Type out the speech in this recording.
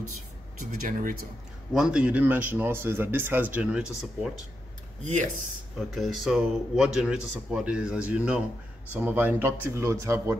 To the generator. One thing you didn't mention also is that this has generator support. Yes. Okay, so what generator support is, as you know, some of our inductive loads have what